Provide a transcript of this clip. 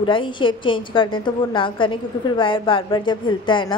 पूरा ही shape change कर दें तो वो ना करें, क्योंकि फिर वायर बार बार जब हिलता है ना।